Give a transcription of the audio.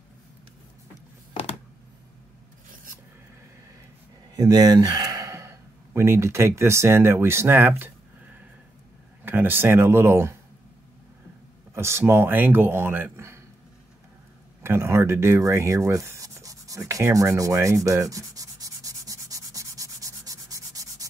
And then we need to take this end that we snapped, kind of sand a small angle on it. Kind of hard to do right here with the camera in the way, but.